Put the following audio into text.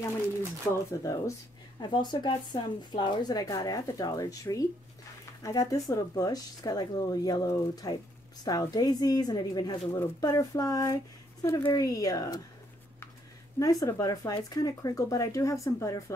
I'm going to use both of those. I've also got some flowers that I got at the Dollar Tree. I got this little bush. It's got like little yellow type style daisies, and it even has a little butterfly. It's not a very nice little butterfly. It's kind of crinkled, but I do have some butterflies.